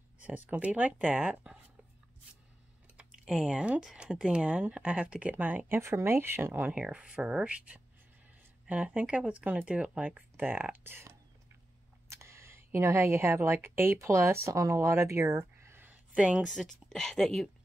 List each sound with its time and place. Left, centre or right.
0.2 s speech: right
1.3 s a sound: centre
3.1 s speech: centre
5.3 s speech: right
5.8 s speech: right
6.7 s a woman's voice: centre; by 13.9 s right
13.9 s speech: right
16.2 s speech: centre
16.4 s speech: centre